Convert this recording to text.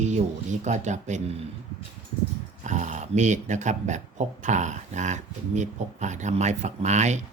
อยู่นี้ก็จะเป็น มีดนะครับแบบพกพานะเป็นมีดพกพาทำไม้ฝักไม้